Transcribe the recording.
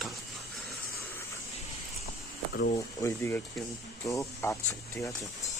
আরও ওইদিকে কিন্তু আছে, ঠিক আছে।